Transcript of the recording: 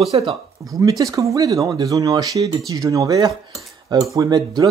Recette, hein. Vous mettez ce que vous voulez dedans, des oignons hachés, des tiges d'oignons verts. Vous pouvez mettre de la